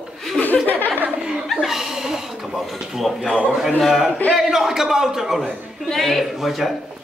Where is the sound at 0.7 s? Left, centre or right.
Left.